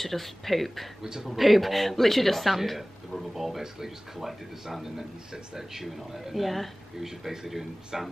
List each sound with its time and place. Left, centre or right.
0.0 s speech: centre
1.0 s speech: centre
1.3 s speech: centre